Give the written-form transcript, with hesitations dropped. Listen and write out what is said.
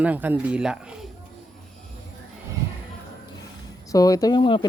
Ng kandila. So ito yung mga